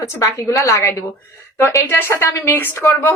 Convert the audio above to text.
হচ্ছে বাকিগুলা লাগাই দিব। তো এইটার সাথে আমি মিক্সড করব।